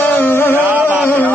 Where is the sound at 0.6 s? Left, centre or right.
Right.